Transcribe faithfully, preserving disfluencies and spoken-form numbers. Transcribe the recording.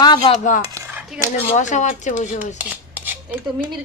বাবা, মানে মশা মারছে বসে বসে। এই তো মিমির।